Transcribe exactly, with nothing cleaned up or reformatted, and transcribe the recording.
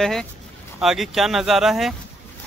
है, आगे क्या नज़ारा है।